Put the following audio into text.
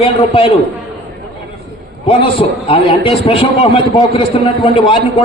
రూపాయలు బోనస్, అది అంటే స్పెషల్ బహుమతి బహుకరిస్తున్నటువంటి వారిని కూడా.